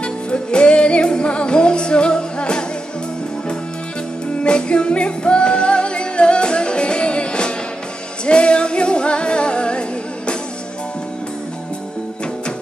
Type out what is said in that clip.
Forgetting my hopes up high, making me fall in love again. Damn your eyes.